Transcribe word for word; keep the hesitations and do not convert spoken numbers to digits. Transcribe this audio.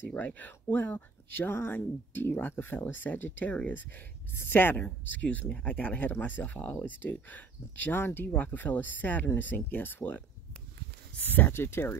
Right? Well, John D. Rockefeller, Sagittarius, Saturn, excuse me, I got ahead of myself, I always do. John D. Rockefeller, Saturn is in, guess what? Sagittarius.